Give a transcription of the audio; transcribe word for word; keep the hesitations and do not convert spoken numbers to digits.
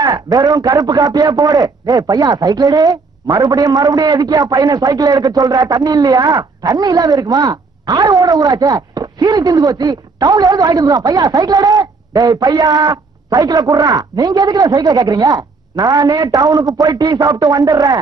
வெறும் கருப்பு காப்பியே போடு. டேய் பையா சைக்கிள் எடு. மறுபடியும் மறுபடியும் எதுக்கியா பையனை சைக்கிள் எடுக்க சொல்ற? தண்ணி இல்லையா? தண்ணி இல்லாம இருக்குமா? ஆறு ஓட ஊராச்சே, சீனி திந்து போச்சு, டவுன்ல இருந்து வாங்கிட்டு வந்துருவான். பையா சைக்கிள் எடு. டேய் பையா சைக்கிளை குடுறா. நீங்க எதுக்கு சைக்கிள் கேக்குறீங்க? நானே டவுனுக்கு போய் டீ சாப்பிட்டு வந்துடுறேன்.